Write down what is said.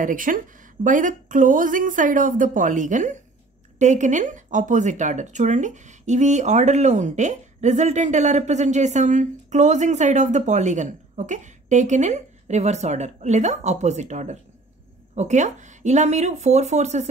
Direction by the closing side of the polygon taken in opposite order. చూడండి, ఇవి ఆర్డర్లో ఉంటే రిజల్టెంట్ ఎలా రిప్రజెంట్ చేసాం? Closing side of the polygon, okay, taken in reverse order లేదా opposite order. Okay, ఇలా మీరు 4 forces.